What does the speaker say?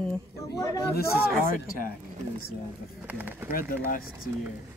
This is hardtack. Is the bread that lasts a year.